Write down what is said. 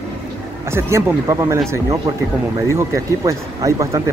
Hace tiempo mi papá me la enseñó porque como me dijo que aquí pues hay bastante